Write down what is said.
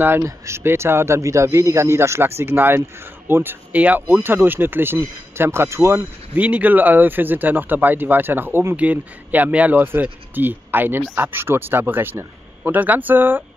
Später dann wieder weniger Niederschlagssignalen und eher unterdurchschnittlichen Temperaturen. Wenige Läufe sind da noch dabei, die weiter nach oben gehen, eher mehr Läufe, die einen Absturz da berechnen. Und das Ganze